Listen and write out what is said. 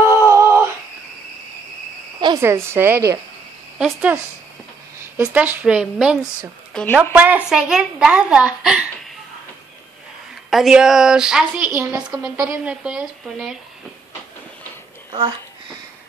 Es en serio. Estás remenso, que no puedes seguir nada. Adiós. Ah, sí, y en los comentarios me puedes poner.